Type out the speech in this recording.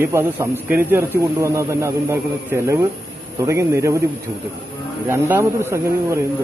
ഇനിയിപ്പോൾ അത് സംസ്കരിച്ച് ഇറച്ചി കൊണ്ടുവന്നാൽ തന്നെ അതുണ്ടാക്കുന്ന ചെലവ് തുടങ്ങിയ നിരവധി ബുദ്ധിമുട്ടുകൾ. രണ്ടാമതൊരു സംഗതി എന്ന് പറയുന്നത്.